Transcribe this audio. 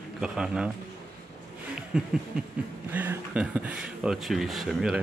Kochana. Oczywiście, Mirek.